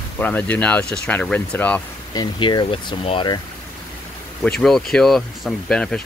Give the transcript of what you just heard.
What I'm gonna do now is just trying to rinse it off in here with some water, which will kill some beneficial